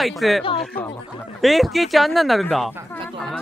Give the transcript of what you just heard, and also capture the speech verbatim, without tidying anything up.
あいつ。エーエフケー中あんなんなるんだ。